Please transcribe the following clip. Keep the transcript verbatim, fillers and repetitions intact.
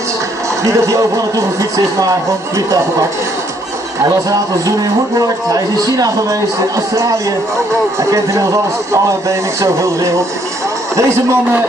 Niet dat hij overal naartoe gefietst is, maar gewoon het vliegtuig gepakt. Hij was een aantal seizoenen in Woodward, hij is in China geweest, in Australië. Hij kent inmiddels alles, alle B M X over de wereld. Deze man.